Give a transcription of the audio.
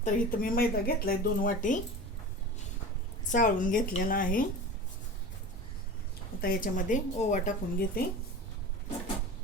तर इथं मी मैदा घेतलाय 2 वाटी, चाळून घेतलेला आहे. आता याच्यामध्ये ओवा टाकून घेते.